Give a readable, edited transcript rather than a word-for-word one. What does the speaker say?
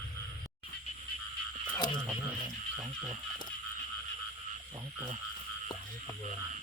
ครับ สองตัว สองตัว สามตัว